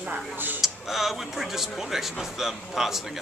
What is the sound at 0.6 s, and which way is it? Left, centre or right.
Speech, centre.